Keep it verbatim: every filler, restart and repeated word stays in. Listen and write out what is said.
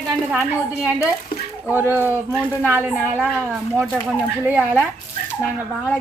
தண்ணி ஊற்றினாண்டு ஒரு மூன்று நாலு நாளாக மோட்டர் கொஞ்சம் புளியால் நாங்கள் வாழை.